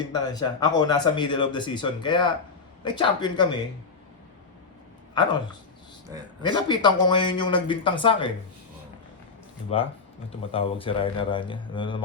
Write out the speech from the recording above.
Bintangan siya. Ako, nasa middle of the season. Kaya, nag-champion kami. Ano, nilapitan ko ngayon yung nagbintang sa akin. Diba? Tumatawag si Ryan Aranya. Ano naman?